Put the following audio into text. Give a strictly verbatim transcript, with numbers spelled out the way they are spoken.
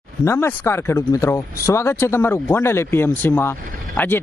નમસ્કાર ખેડૂત મિત્રો, સ્વાગત છે તમારું ગોંડલ એપીએમસીમાં. આજે.